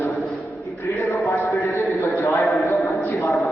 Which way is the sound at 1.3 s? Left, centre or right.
Left.